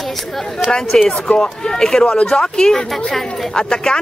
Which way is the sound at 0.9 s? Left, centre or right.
Left.